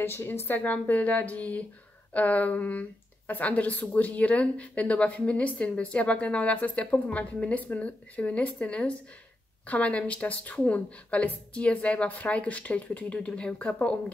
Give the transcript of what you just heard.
Instagram-Bilder, die was anderes suggerieren, wenn du aber Feministin bist. Ja, aber genau das ist der Punkt, wenn man Feministin ist, kann man nämlich das tun, weil es dir selber freigestellt wird, wie du mit deinem Körper umgehst.